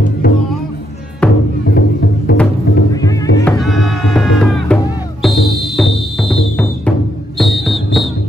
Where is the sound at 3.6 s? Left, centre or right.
Centre.